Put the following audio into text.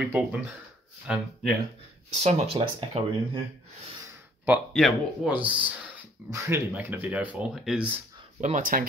We bought them, and yeah, so much less echoey in here. But yeah, what was really making a video for is when my tank